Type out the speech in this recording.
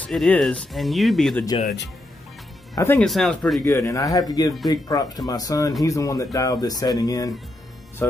It is, and you be the judge. I think it sounds pretty good, and I have to give big props to my son. He's the one that dialed this setting in. So.